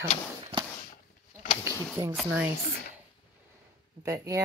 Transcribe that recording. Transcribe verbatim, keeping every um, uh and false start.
Help keep things nice. But yeah.